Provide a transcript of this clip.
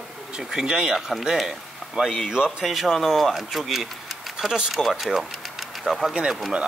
지금 굉장히 약한데 아마 이게 유압 텐셔너 안쪽이 터졌을 것 같아요. 일단 확인해 보면.